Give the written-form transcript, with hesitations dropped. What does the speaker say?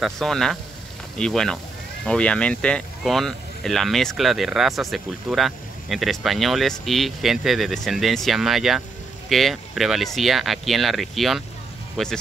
Zona y bueno, obviamente con la mezcla de razas, de cultura entre españoles y gente de descendencia maya que prevalecía aquí en la región, pues.